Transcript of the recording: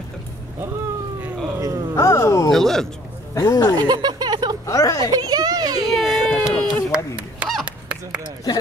Oh. It lived. Ooh. All right. Yay! Sweaty.